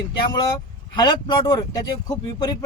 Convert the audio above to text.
त्यामुळं हळद प्लॉटवर त्याचे खूप विपरीत.